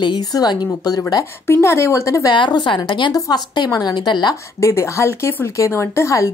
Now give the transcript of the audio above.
Lace വാങ്ങി 30 രൂപയുടെ. പിന്നെ അതേപോലെ തന്നെ വേറൊരു സാധനം കേട്ടോ, ഞാനിത് ഫസ്റ്റ് ടൈമാണ് കാണുന്നത്. ഇതല്ല, ഇത് ഹൽക്കെ ഫുൽക്കെ എന്ന് പറഞ്ഞിട്ട്.